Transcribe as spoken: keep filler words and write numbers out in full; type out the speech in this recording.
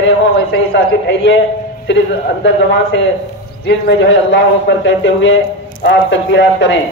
हो वैसे ही साकित ठहरिए, सिर्फ अंदर ज़बान से दिल में जो है अल्लाह अकबर कहते हुए आप तकबीरात करें।